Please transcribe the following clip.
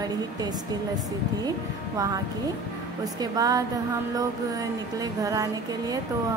बड़ी ही टेस्टी लस्सी थी वहाँ की। उसके बाद हम लोग निकले घर आने के लिए, तो।